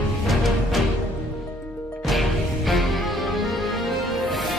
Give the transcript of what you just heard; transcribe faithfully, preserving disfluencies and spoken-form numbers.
(no speech)